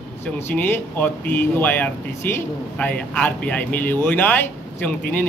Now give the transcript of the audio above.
Chwng chini o TUIRPC tai RPI miliwi nai chwng tini.